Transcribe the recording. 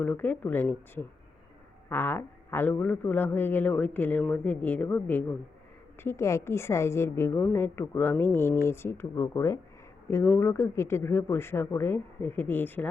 গুলোকে তুলে নিচ্ছি। আর আলুগুলো তোলা হয়ে গেলে ওই তেলের মধ্যে দিয়ে দেবো বেগুন। ঠিক একই সাইজের বেগুনের টুকরো আমি নিয়ে নিয়েছি টুকরো করে। বেগুনগুলোকে কেটে ধুয়ে পরিষ্কার করে রেখে দিয়েছিলাম।